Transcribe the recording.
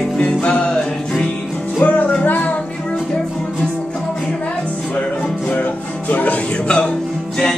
Is but a dream. Twirl around, be real careful with this one. Come over here, Max. Twirl, twirl, twirl your boat.